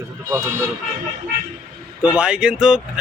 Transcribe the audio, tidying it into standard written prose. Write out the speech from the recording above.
শুধু পছন্দের উপরে। তো ভাই কিন্তু।